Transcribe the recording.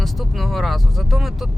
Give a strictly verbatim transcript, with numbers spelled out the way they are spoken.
Наступного разу. Зато ми тут.